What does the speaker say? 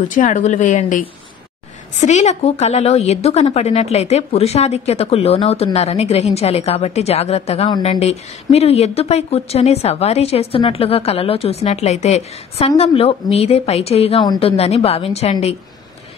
అడుగులు వేయండి. స్త్రీలకు కలలో ఎద్దు కనపడినట్లయితే పురుషాధిక్యతకు లోనవుతున్నారని గ్రహించాలి. కాబట్టి జాగ్రత్తగా ఉండండి. మీరు ఎద్దుపై కూర్చొని సవారీ చేస్తున్నట్లుగా కలలో చూసినట్లయితే సంఘంలో మీదే పైచేయిగా ఉంటుందని భావించండి.